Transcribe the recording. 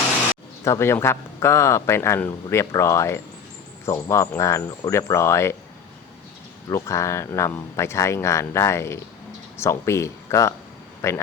ท่านผู้ชมครับก็เป็นอันเรียบร้อย ส่งมอบงานเรียบร้อย ลูกค้านำไปใช้งานได้ 2 ปีก็เป็น